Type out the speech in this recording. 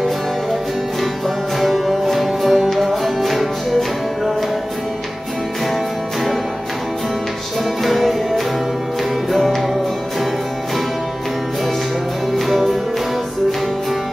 เห็นหรือเปล่าว่าความรักเป็นเช่นไร ฉันไม่เห็น หรอก แต่ฉันก็รู้สึก